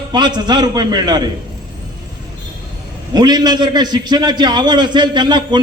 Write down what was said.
5,000 रुपये मिळणार आहे. मुलींना जर का शिक्षणाची आवड असेल, त्यांना.